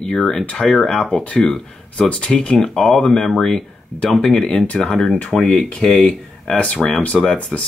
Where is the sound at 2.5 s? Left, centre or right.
Centre.